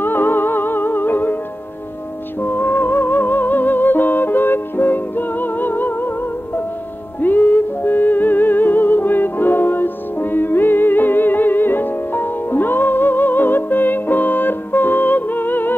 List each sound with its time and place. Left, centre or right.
0.0 s music: left
2.4 s music: left